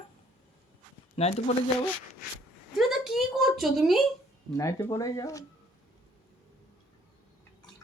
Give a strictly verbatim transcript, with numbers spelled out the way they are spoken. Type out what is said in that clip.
Nightie পরে যাবো। তুমি তো কি করছো তুমি? নাইটি পরে যাবো।